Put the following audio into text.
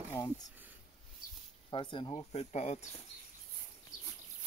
Und falls ihr ein Hochbeet baut,